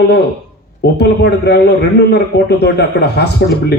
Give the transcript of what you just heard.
ఉప్పలపాడు గ్రామంలో 2.5 కోట్లతోటి అక్కడ hospital building.